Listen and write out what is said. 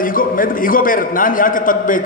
ಈಗೋ ಬೇರೆ, ನಾನು ಯಾಕೆ ತಗ್ಬೇಕು?